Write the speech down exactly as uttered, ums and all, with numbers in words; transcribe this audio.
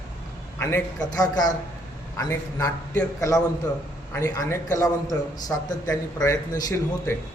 अनेक कथाकार, अनेक नाट्य कलावंत आणि अनेक कलावंत सातत्याने प्रयत्नशील होते.